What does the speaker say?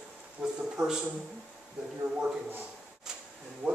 with the person that you're working on. And what